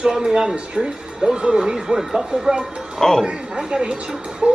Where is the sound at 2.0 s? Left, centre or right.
Centre.